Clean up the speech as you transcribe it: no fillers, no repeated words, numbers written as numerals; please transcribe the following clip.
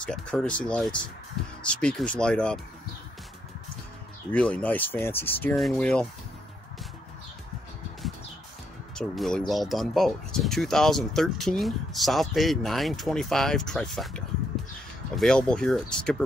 It's got courtesy lights, speakers light up, really nice fancy steering wheel. It's a really well done boat. It's a 2013 South Bay 925 Trifecta. Available here at Skipper